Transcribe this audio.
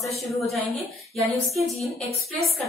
शुरू हो जाएंगे, यानी उसके जीन एक्सप्रेस।